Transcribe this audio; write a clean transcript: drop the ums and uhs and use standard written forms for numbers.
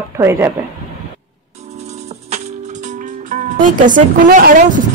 হয়ে যাবে। এই ক্যাসেটগুলো অ্যারাউন্ড 50।